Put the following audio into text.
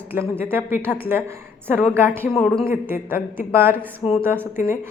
म्हणजे त्या पिठातल्या सर्व गाठी मोडून घेते. अगदी बारीक स्मूथ असं तिने.